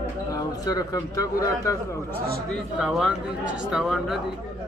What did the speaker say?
او څه رقم تګ و راتګ او څه چې دی تاوان دی، څه تاوان نه دی.